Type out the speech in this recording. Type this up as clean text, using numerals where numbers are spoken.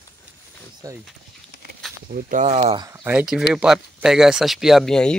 É isso aí. A gente veio para pegar essas piabinhas aí,